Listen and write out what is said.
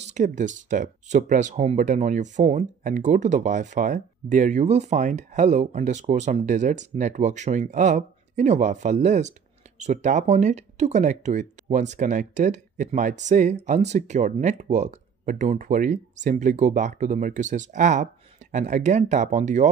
Skip this step. So press home button on your phone and go to the Wi-Fi. There you will find hello underscore some digits network showing up in your Wi-Fi list. So tap on it to connect to it. Once connected, it might say unsecured network, but don't worry, simply go back to the Mercusys app and again tap on the